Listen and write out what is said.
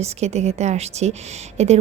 খেতে খেতে আসছি। এদের।